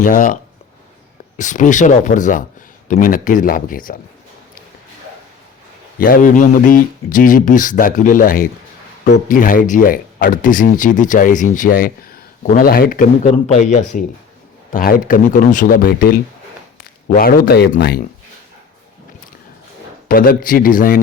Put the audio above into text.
ह्या स्पेशल ऑफरचा तुम्ही नक्कीच लाभ घ्याल. या व्हिडिओमध्ये जी जी पीस दाखवलेले आहेत, टोटली हाईट जी आहे 38 इंची ते 40 इंची आहे. कोणाला हाईट कमी करून पाहिजे असेल तर हाईट कमी करूनसुद्धा भेटेल, वाढवता येत नाही. पदकची डिझाईन.